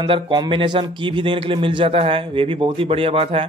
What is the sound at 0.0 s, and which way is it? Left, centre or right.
Speech, centre.